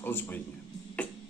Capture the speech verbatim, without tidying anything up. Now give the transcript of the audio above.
Aussprechen.